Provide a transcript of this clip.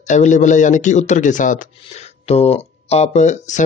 Available है, यानी कि उत्तर के साथ। तो आप।